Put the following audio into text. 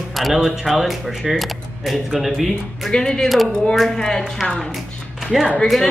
Another challenge for sure, and it's gonna be... We're gonna do the Warhead challenge. Yeah. We're gonna